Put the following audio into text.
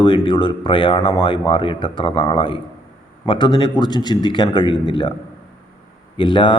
വേണ്ടിയുള്ളൊരു പ്രയാണമായി മാറിയിട്ട് എത്ര നാളായി. മറ്റൊന്നിനെക്കുറിച്ചും ചിന്തിക്കാൻ കഴിയുന്നില്ല. എല്ലാ.